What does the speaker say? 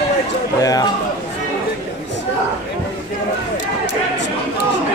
Yeah.